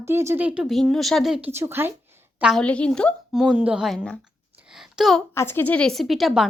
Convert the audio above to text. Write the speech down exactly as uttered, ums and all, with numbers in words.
দিয়ে যদি একটু ভিন্ন স্বাদের কিছু খাই তাহলে কিন্তু মন্দ হয় না। তো আজকে যে রেসিপিটা বান।